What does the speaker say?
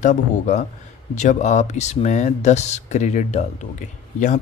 तब होगा जब आप इसमें 10 क्रेडिट डाल दोगे। यहाँ।